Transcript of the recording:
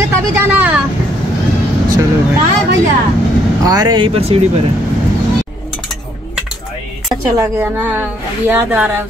तभी जाना। चलो भाई। कहाँ है भैया? आ रहे हैं, यहीं पर सीढ़ी पर है। चला गया ना, अब याद आ रहा है।